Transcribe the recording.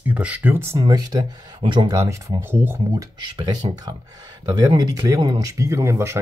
Überstürzen möchte und schon gar nicht vom Hochmut sprechen kann. Da werden mir die Klärungen und Spiegelungen wahrscheinlich